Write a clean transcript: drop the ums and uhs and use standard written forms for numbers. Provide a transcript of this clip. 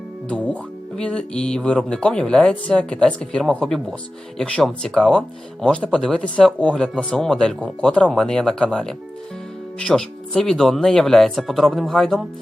2 і виробником являється китайська фірма Hobby Boss. Якщо вам цікаво, можете подивитися огляд на саму модельку, котра в мене є на каналі. Що ж, це відео не являється подробним гайдом.